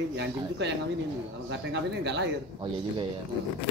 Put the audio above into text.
Ya anjing juga yang ngawinin. Kalau nggak ada yang ngawinin nggak lahir. Oh iya juga ya.